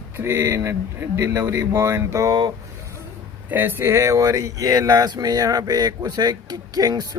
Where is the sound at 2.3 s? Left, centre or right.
Right.